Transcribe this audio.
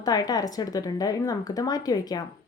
ആയിട്ട് അരച്ചെടുത്തിട്ടുണ്ട്. ഇനി നമുക്കിത് മാറ്റി വയ്ക്കാം.